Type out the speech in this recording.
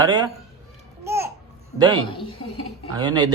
અરે દહીં, હા, એને.